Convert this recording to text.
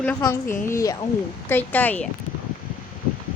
แล้วฟังเสียงดีอ่ะโอ้โหใกล้ๆอ่ะ